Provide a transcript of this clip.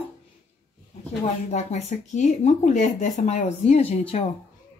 Aqui eu vou ajudar com essa aqui. Uma colher dessa maiorzinha, gente, ó.